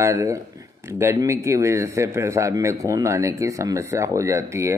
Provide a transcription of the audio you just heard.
गर्मी की वजह से पेशाब में खून आने की समस्या हो जाती है।